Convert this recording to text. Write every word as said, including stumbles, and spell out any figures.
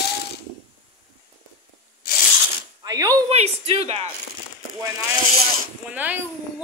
I always do that when I when I.